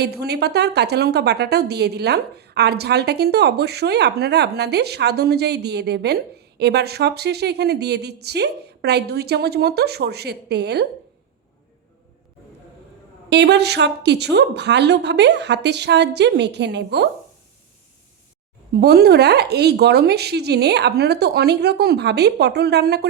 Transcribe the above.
এই ধনেপাতা আর কাঁচা লঙ্কা বাটাটাও দিয়ে দিলাম। আর ঝালটা কিন্তু অবশ্যই আপনারা আপনাদের স্বাদ অনুযায়ী দিয়ে দেবেন। এবার সবশেষে এখানে দিয়ে দিচ্ছি প্রায় 2 চামচ মতো সর্ষের তেল। এবার সব কিছু ভালোভাবে হাতের সাহায্যে মেখে নেব। বন্ধুরা, এই গরমের সিজনে আপনারা তো অনেক রকমভাবেই পটল রান্না করে